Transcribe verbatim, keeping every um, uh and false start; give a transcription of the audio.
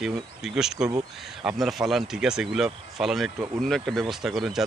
Request করব, আপনারা ফালান, ঠিক আছে, এগুলো ফালানোর একটু অন্য একটা ব্যবস্থা করেন।